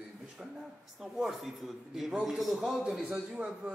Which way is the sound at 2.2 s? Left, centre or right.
Centre.